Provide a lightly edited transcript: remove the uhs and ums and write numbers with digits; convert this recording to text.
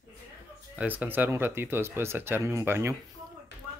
A descansar un ratito, después a echarme un baño.